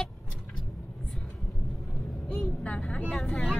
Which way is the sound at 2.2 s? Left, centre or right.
Left.